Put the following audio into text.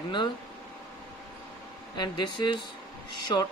And this is short.